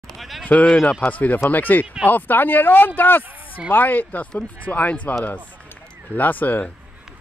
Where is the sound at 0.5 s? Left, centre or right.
Centre.